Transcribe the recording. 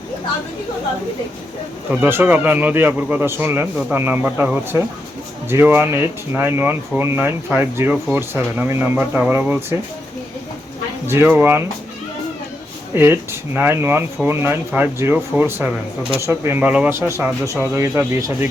তো দর্শক, আপনার নদী আপুর কথা শুনলেন। তো তার নাম্বারটা হচ্ছে 01891495047। আমি নাম্বারটা আবারও বলছি, 01891495047। তো দর্শক, প্রেম ভালোবাসা, সাহায্য সহযোগিতা, বিয়ে শাদী।